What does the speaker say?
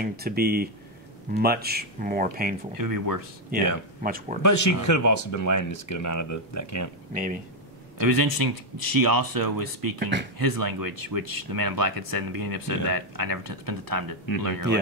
To be much more painful. It would be worse. Yeah, much worse. But she could have also been lying just to get him out of that camp. Maybe. It was interesting. She also was speaking his language, which the Man in Black had said in the beginning of the episode that I never spent the time to learn your